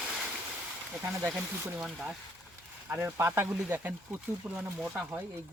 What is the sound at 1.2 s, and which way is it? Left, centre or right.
Speech, right.